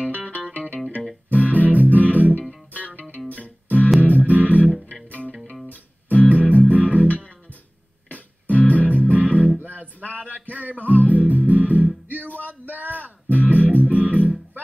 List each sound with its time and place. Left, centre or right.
0.5 s music: right
5.7 s music: left
6.2 s music: right
8.5 s music: right
10.1 s a sound: right
10.9 s music: right
12.4 s a sound: right
13.3 s music: right